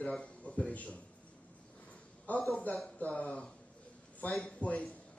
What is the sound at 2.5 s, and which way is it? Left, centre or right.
Speech, left.